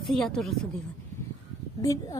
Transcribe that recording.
Це я теж садила.